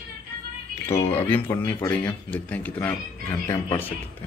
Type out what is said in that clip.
तो अभी हम कंटिन्यू पढ़ेंगे, देखते हैं कितना घंटे हम पढ़ सकते हैं।